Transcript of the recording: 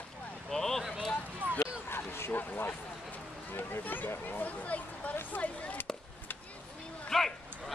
Ball. Just short and light. Yeah, maybe that long. Like the butterflies. Strike.